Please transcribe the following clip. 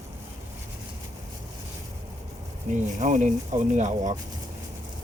นี่เฮาเอาเนื้อออก